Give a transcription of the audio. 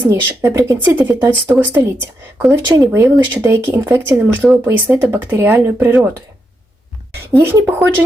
Пізніше, наприкінці XIX століття, коли вчені виявили, що деякі інфекції неможливо пояснити бактеріальною природою. Їхнє походження.